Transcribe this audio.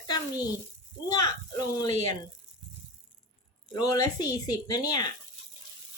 ก็มีเงาะโรงเรียน โลละ40นะเนี่ย